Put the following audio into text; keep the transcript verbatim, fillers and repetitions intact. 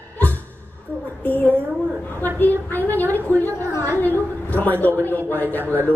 ก็หวัดดีแล้วอ่ะ หวัดดีไปแม่ยังไม่ได้คุยเรื่องทหารเลยลูก ทำไมโตเป็นหนุ่มไวจังล่ะลูก